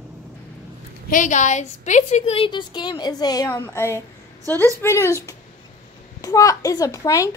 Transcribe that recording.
Hey guys, basically this game is so this video is a prank.